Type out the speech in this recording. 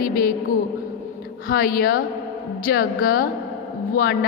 ಬರಿಬೇಕು. ಹಯ, ಜಗ, ವನ.